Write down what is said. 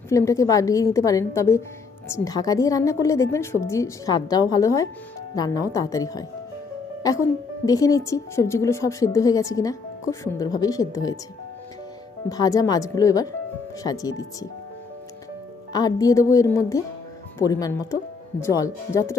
ফ্লেমটাকে বাড়িয়ে নিতে পারেন, তবে ঢাকা দিয়ে রান্না করলে দেখবেন সবজির স্বাদটাও ভালো হয়, রান্নাও তাড়াতাড়ি হয়। এখন দেখে নিচ্ছি সবজিগুলো সব সেদ্ধ হয়ে গেছে কিনা। খুব সুন্দরভাবেই সেদ্ধ হয়েছে। ভাজা মাছগুলো এবার সাজিয়ে দিচ্ছি। আর দিয়ে দেবো এর মধ্যে পরিমাণ মতো জল, যতটা।